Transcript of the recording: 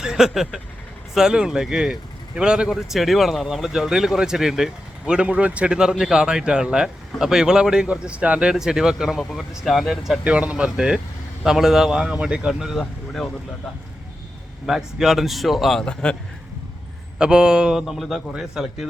സലൂണിലേക്ക്. ഇവിടെ പറഞ്ഞ കുറച്ച് ചെടി വേണമെന്നാണ്. നമ്മുടെ ജ്വല്ലറിയിൽ കുറേ ചെടിയുണ്ട്. വീട് മുഴുവൻ ചെടി നിറഞ്ഞ് കാടായിട്ടാണുള്ളത്. അപ്പോൾ ഇവളെവിടെയും കുറച്ച് സ്റ്റാൻഡേർഡ് ചെടി വെക്കണം, അപ്പോൾ കുറച്ച് സ്റ്റാൻഡേർഡ് ചട്ടി വേണമെന്ന് പറഞ്ഞിട്ട് നമ്മളിതാ വാങ്ങാൻ വേണ്ടി കണ്ണൂർ ഇതാ ഇവിടെ വന്നിട്ടില്ല കേട്ടാ, max garden show. ആ, അപ്പോൾ നമ്മളിതാ കുറേ സെലക്ട് ചെയ്ത്.